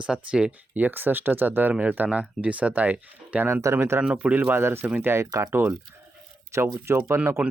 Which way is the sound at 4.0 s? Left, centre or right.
Right.